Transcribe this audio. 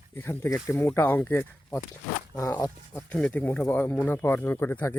এখান থেকে একটি মোটা অঙ্কের অর্থনৈতিক মুনাফা অর্জন করে থাকে।